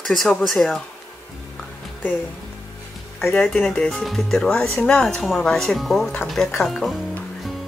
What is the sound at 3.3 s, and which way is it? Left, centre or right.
Speech, centre.